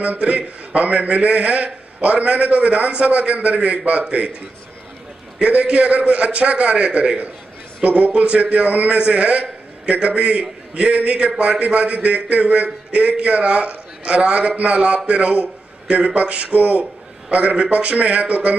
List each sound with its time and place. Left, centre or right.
0.0 s a man's voice: right
5.4 s a man's voice: right